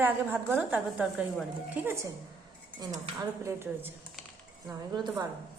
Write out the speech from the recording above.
আগে ভাত বাড়ো, তারপর তরকারি বাড়বে, ঠিক আছে? এই নাও, আরও প্লেট রয়েছে, না এগুলো তো বাড়ো।